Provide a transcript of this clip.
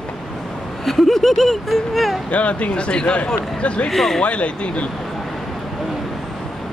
Yeah, nothing inside, right? Just wait for a while, I think it will.